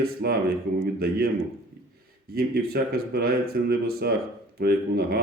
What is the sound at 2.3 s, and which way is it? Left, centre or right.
Speech, right.